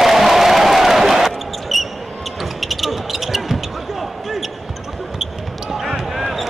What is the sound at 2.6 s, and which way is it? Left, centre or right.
Basketball bounce, centre.